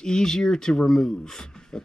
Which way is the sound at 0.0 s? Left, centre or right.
Left.